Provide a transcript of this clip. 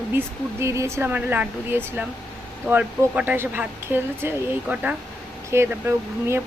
Biscuit দিয়ে দিয়েছিলাম, একটা লাড্ডু দিয়েছিলাম। তো অল্প কটা এসে ভাত খেয়েছে, এই কটা খেয়ে তারপরে ও ঘুমিয়ে।